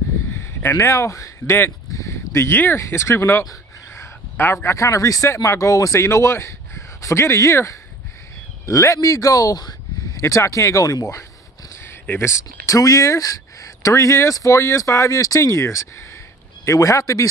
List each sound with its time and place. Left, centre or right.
0.3 s speech: left
1.9 s a sound: left
2.8 s speech: left
3.9 s a sound: left
4.6 s a man's voice: left
10.1 s speech: left
11.7 s speech: left